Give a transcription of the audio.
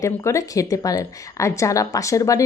করে খেতে পারেন। আর যারা পাশের বাড়ির